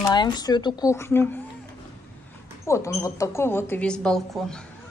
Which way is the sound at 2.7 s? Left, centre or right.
Centre.